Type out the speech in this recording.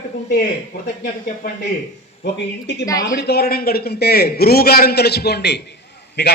కట్టుకుంటే కృతజ్ఞత చెప్పండి. ఒక ఇంటికి మామిడి తోరణం కడుతుంటే గురువు గారిని తలుచుకోండి. మీకు.